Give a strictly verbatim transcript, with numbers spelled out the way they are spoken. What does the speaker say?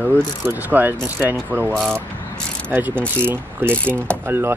Road, because this car has been standing for a while. As you can see, collecting a lot.